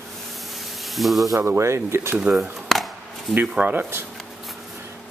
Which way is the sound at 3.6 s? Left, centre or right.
Right.